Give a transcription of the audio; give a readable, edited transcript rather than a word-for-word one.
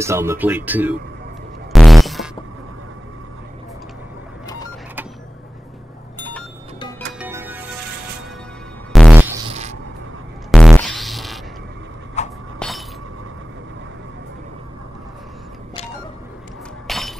On the plate too.